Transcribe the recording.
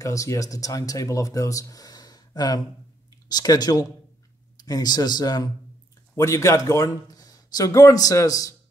Because he has the timetable of those schedule. And he says, what do you got, Gordon? So Gordon says,